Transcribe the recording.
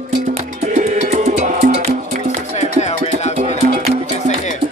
We same there, we're allowed here now. You can stay here.